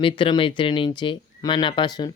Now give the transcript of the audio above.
मित्रमैत्रिणींचे मनापासून.